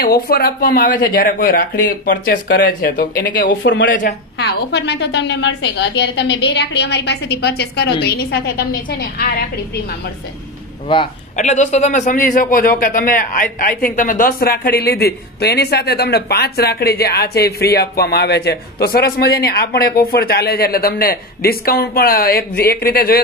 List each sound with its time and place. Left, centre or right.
0.0 s a man's voice: left
10.9 s a man's voice: left